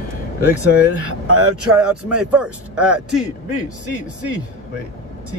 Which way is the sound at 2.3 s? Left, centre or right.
Centre.